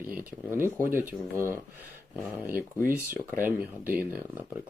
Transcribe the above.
клієнтів. І вони ходять в якісь окремі години, наприклад.